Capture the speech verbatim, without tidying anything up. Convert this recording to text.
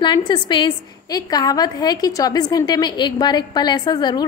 Plants space. एक कहावत है कि चौबीस घंटे में एक बार एक पल ऐसा ज़रूर।